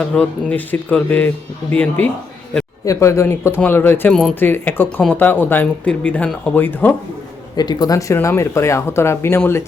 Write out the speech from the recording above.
রোধ নিশ্চিত করবে বিএনপি। এরপরে দৈনিক প্রথম আলো রয়েছে, মন্ত্রীর একক ক্ষমতা ও দায়মুক্তির বিধান অবৈধ, এটি প্রধান শিরোনাম। এরপরে আহতরা বিনামূল্যে